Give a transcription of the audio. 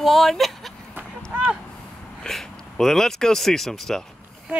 One. Well, then let's go see some stuff.